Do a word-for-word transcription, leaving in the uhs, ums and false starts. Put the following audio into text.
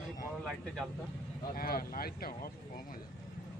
বড় লাইটটা জ্বালতা। হ্যাঁ, লাইটটা অফ কম হয়ে যাবে।